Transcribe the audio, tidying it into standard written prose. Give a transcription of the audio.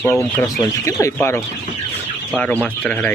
Словом, красунчики. Ну і пару мастер.